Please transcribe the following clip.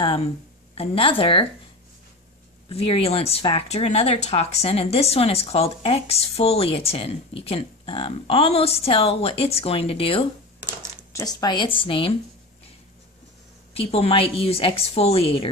Another virulence factor, another toxin, and this one is called exfoliatin. You can almost tell what it's going to do just by its name. People might use exfoliator.